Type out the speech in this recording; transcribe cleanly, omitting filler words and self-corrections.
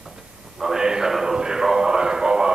No niin, sieltä tultiin Kohtalaisen kovaa.